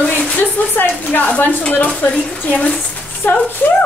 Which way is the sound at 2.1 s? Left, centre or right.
Centre.